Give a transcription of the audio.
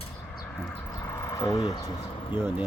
오후에 이어내.